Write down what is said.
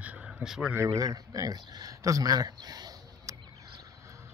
I swear they were there. Anyway, doesn't matter.